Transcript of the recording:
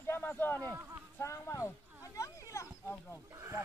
རྒྱག་མ་སོང་ཨ་ནི། ཚང་མ་ཨའུ། ཨའུ་ཨའུ།